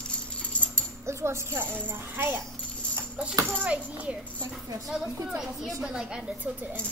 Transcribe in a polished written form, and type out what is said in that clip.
Let's watch Cat in the Hat. Let's just put it right here. No, let's put it right here, but like at the tilted end.